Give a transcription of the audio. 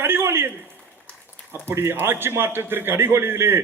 அடிகோலியது. அப்படி ஆட்சி மாற்றத்திற்கு அடிகோலியதிலே.